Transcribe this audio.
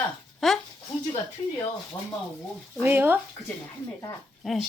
에? 구주가 틀려 엄마하고. 왜요? 그 전에 할매가 네.